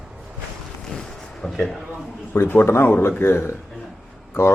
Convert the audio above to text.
Okay, இப்படி போட்டோன்னா ஓரளவுக்கு கவர்.